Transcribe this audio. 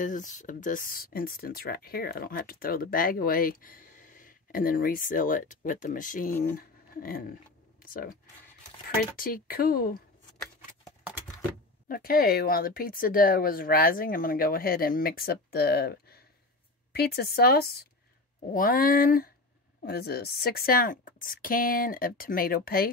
Of this instance right here, I don't have to throw the bag away and then reseal it with the machine. And so pretty cool. Okay, while the pizza dough was rising, I'm going to go ahead and mix up the pizza sauce. One, what is this, 6-ounce can of tomato paste.